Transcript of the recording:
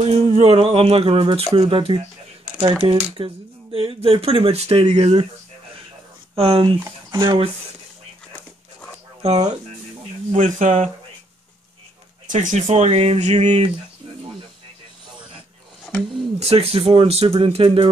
I'm not gonna worry about screwing back in because they pretty much stay together. Now with 64 games, you need 64 and Super Nintendo.